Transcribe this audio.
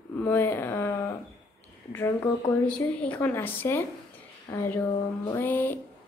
মই ড্ৰয়িং কৰিছোঁ, সেইখন আছে। আৰু মই।